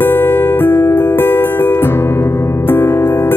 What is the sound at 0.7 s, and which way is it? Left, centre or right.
Music, left.